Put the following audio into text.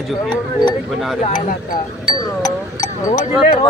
जो है वो बना रहे हैं।